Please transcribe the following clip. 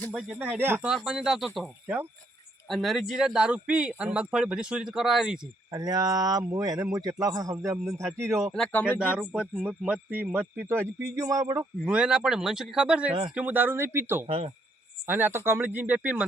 ભાઈ, કેટલા હેડ્યા? હું તમારા પાસે જ આવતો હતો. કેમ? આ નરેશજીને દારૂ પી અને મગફળી બધી ચોરી કરવા આવી છે. અલ્યા, હું એને કેટલા વખત સમજે સમજે થાચી રહ્યો અને કમલેશજી કે દારૂ પર મત પી, મત પી, તો હજી પી ગયો મારો બડો. હું એના પણ મન શું કે ખબર છે કે હું દારૂ નહીં પીતો. અને આ તો કમલેશજી બે પી.